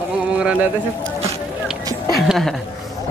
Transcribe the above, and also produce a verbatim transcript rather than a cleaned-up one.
Ngomong-ngomong randa teh.